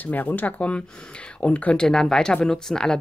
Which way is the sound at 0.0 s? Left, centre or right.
Left.